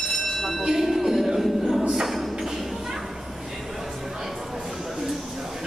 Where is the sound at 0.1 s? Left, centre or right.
Centre.